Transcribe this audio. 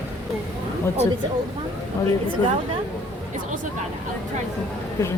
Оце. Oh, this old one? Oh, It's Gouda? It's also Gouda. I'll try to. Покажи.